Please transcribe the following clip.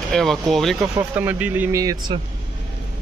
Эва ковриков в автомобиле имеется.